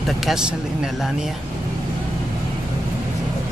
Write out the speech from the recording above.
The castle in Alanya.